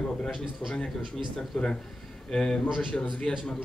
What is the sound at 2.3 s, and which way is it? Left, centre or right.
Speech, left.